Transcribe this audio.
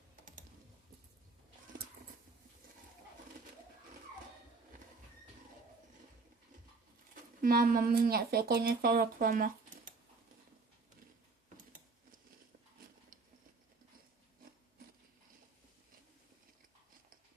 Mamma mia, tylko nie ta reklama.